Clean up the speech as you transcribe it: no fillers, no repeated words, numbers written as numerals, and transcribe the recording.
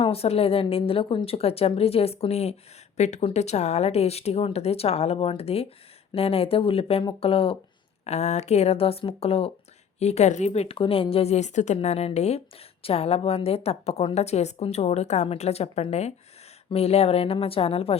అవసరం లేదండి. ఇందులో కొంచెం కచంబరి చేసుకుని పెట్టుకుంటే చాలా టేస్టీగా ఉంటుంది, చాలా బాగుంటుంది. నేనైతే ఉల్లిపాయ ముక్కలు, కీర దోస ముక్కలు ఈ కర్రీ పెట్టుకుని ఎంజాయ్ చేస్తూ తిన్నానండి. చాలా బాగుంది. తప్పకుండా చేసుకుని చూడు, కామెంట్లో చెప్పండి. మీలో ఎవరైనా మా ఛానల్ ఫస్ట్